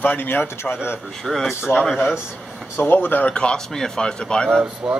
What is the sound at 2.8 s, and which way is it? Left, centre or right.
Speech, left.